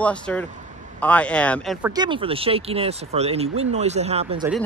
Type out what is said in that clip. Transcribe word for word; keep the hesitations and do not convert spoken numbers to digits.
Flustered I am. And forgive me for the shakiness, for any wind noise that happens. I didn't